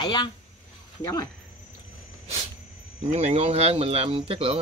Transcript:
Vậy á. Giống rồi. Nhưng này ngon hơn, mình làm chất lượng.